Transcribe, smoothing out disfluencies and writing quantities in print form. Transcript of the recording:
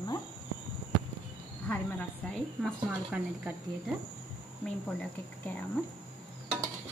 හරිම රසයි. මස් මාළු කන්නේ නැති කට්ටියට මේන් පොඩ්ඩක් එක්ක කෑවම.